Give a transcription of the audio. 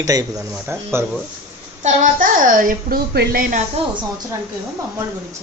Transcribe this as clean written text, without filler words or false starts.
Type అనమాట పరుపు. తర్వాత ఎప్పుడు పెళ్ళైనాక ఒక సంవత్సరానికి ఏమో మా అమ్మోళ్ళు కొనిచ్చారు.